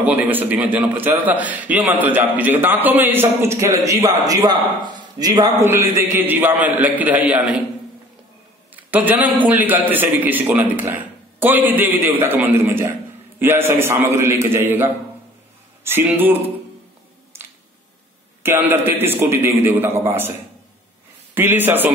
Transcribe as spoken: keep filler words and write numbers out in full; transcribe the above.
भर्गो देवस्य धीमहि धियो न प्रचोदयात्। ये मंत्र जाप कीजिएगा। दांतों में ये सब कुछ खेल है। जीवा जीवा जीवा कुंडली देखिए, जीवा में लकीर है या नहीं। तो जन्म कुंडली गलती से भी किसी को न दिखलाएं। कोई भी देवी देवता के मंदिर में जाए या सभी सामग्री लेके जाइएगा। सिंदूर के अंदर तैतीस कोटि देवी देवता का वास है। पीली सरसों।